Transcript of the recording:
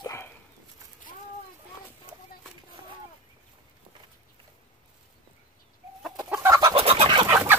Oh, I've got a couple that can come up.